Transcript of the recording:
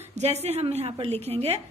जैसे हम यहाँ पर लिखेंगे।